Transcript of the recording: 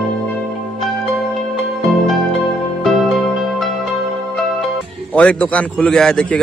और एक दुकान खुल गया है, देखिए।